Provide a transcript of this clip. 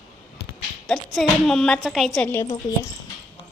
तर चला, मम्माचं काय चाललंय बघूया.